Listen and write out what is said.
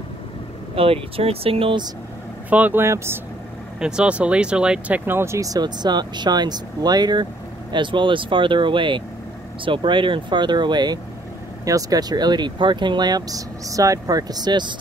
LED turn signals, fog lamps, and it's also laser light technology, so it shines lighter as well as farther away. So brighter and farther away. You also got your LED parking lamps, side park assist.